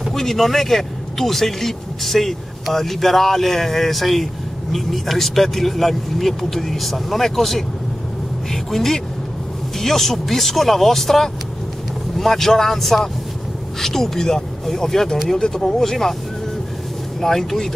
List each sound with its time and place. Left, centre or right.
0.1 s speech: centre
17.2 s speech: centre